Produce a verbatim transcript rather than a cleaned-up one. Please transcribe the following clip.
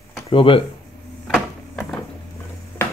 Drill bit.